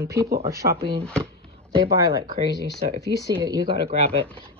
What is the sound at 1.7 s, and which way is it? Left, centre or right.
Speech, centre.